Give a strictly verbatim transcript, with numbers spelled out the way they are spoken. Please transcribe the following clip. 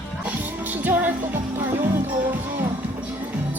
기절할 것 같아. 너무 더워서.